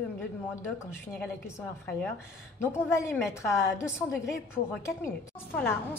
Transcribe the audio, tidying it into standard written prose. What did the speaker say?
Au milieu de mon hot dog quand je finirai la cuisson air fryer. Donc on va les mettre à 200 degrés pour 4 minutes. Dans ce temps-là, on